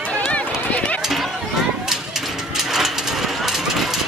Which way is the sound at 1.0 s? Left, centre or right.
Centre.